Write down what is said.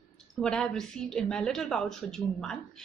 what I have received in my little pouch for June month.